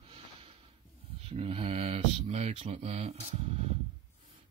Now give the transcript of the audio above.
So you're going to have some legs like that.